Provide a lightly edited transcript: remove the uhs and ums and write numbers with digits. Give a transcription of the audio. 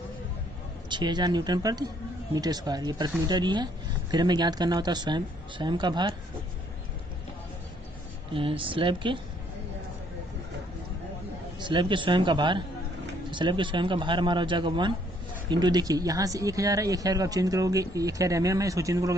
6000 Newton प्रति metre square, ये प्रति मीटर ही है। फिर हमें ज्ञात करना होता है स्वयं का भार, स्लैब के स्वयं का भार। तो स्लैब के स्वयं का भार हमारा हो जाएगा 1 इंटू, देखिए यहाँ से 1000 है, 1000 का आप चेंज करोगे, 1000 mm है, इसको चेंज करोगे।